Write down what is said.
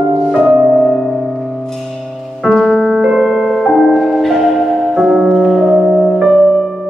(no speech)